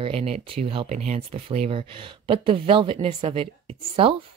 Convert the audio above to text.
In it to help enhance the flavor. But the velvetness of it itself